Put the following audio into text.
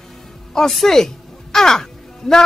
Ɔse ah na.